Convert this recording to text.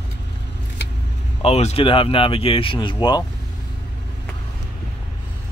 Always good to have navigation as well.